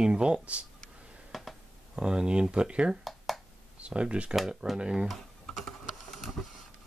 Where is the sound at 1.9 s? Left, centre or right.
Centre.